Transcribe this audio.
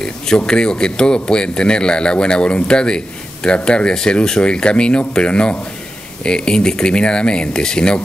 Yo creo que todos pueden tener la buena voluntad de tratar de hacer uso del camino, pero no indiscriminadamente, sino.